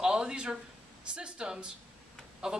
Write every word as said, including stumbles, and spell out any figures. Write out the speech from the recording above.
All of these are systems of a